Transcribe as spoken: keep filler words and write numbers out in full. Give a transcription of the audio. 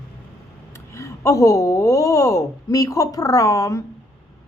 โอ้โห มีครบพร้อม